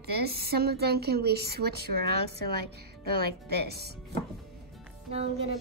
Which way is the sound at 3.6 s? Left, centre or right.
Right.